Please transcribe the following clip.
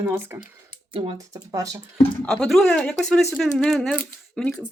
Носки. От, це по-перше. А по-друге, якось вони сюди не мені.